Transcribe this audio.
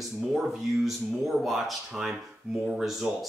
More views, more watch time, more results.